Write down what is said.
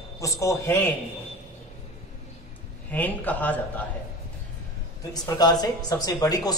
उसको हेन कहा जाता है। तो इस प्रकार से सबसे बड़ी।